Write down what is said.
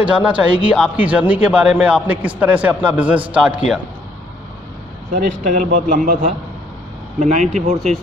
जानना चाहेगी आपकी जर्नी के बारे में, आपने किस तरह से अपना बिजनेस स्टार्ट किया? सर, स्ट्रगल बहुत लंबा था। मैं 94 से इस